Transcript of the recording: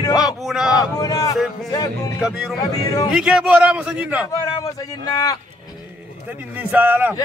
Wa abuna shaykhun kabirun. Ni ke bora muso ɲiŋ na. Bora muso ɲiŋ na. I te dindiŋ saayaa la.